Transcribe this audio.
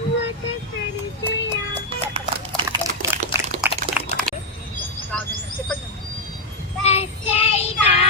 చెప్పండి.